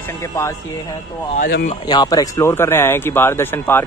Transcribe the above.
के पास ये है। तो आज हम यहाँ पर एक्सप्लोर करने आए हैं कि भारत दर्शन पार्क।